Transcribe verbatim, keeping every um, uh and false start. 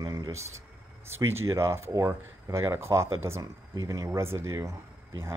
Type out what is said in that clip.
And then just squeegee it off, or if I got a cloth that doesn't leave any residue behind.